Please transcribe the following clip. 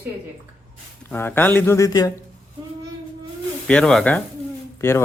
છે જ એક. હા, કાં લીધું દિત્યા? પહેરવા? કાં પહેરવા?